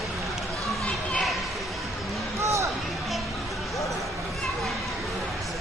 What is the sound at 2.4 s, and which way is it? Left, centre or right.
Basketball bounce, right.